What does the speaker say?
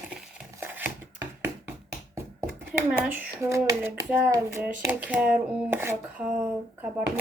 Hemen şöyle güzelce şeker, un, kakao, kabartma.